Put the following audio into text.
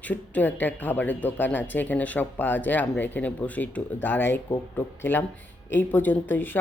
ছোট্ট একটা খাবারের দোকান আছে, এখানে সব পাওয়া যায়। আমরা এখানে বসে একটু দাঁড়ায় কোক টোক খেলাম। এই পর্যন্তই।